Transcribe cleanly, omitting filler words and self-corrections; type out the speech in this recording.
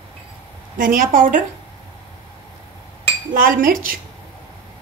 धनिया पाउडर, लाल मिर्च।